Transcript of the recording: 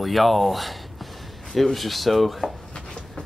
Y'all, it was just so